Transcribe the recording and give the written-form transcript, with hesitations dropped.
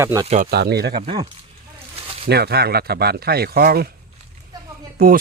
ปหน้าจอตามนี้นะครับเนาะ แนวทางรัฐบาลไทยของ ปู